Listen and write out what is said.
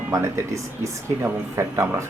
মানে that is skin এবং ফ্যাটটা আমরা।